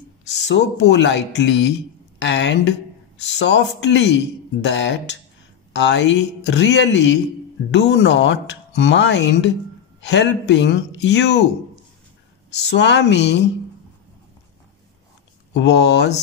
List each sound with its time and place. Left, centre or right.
0.5 s a woman's voice: left
12.5 s speech: left
15.5 s speech: left